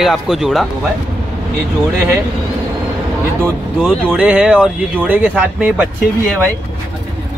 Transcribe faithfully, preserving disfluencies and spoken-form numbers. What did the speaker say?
आपको जोड़ा। तो भाई ये जोड़े हैं, ये दो दो जोड़े हैं और ये जोड़े के साथ में ये बच्चे भी है भाई।